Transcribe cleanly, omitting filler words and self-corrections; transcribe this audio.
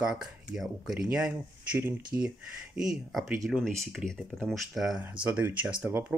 Как я укореняю черенки и определенные секреты, потому что задают часто вопрос.